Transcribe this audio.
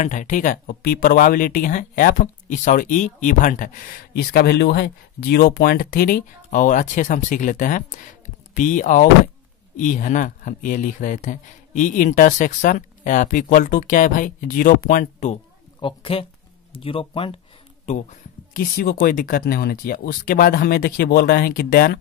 है, ठीक है, और पी प्रोबेबिलिटी है, F sorry E event है, इसका वैल्यू है 0.3। और अच्छे से हम सीख लेते हैं, पी ऑफ ई है ना, हम ये लिख रहे थे, E intersection F equal to क्या है भाई 0.2। ओके 0.2, किसी को कोई दिक्कत नहीं होनी चाहिए। उसके बाद हमें देखिए बोल रहे हैं कि then.